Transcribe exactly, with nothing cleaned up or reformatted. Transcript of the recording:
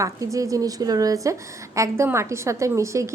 বাকি যে জিনিসগুলো রয়েছে একদম মাটির সাথে মিশে।